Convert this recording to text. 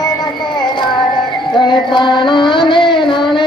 தானே நானே.